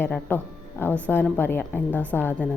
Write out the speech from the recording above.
കേട്ടോ, അവസാനം പറയാം എന്താ സാധനം.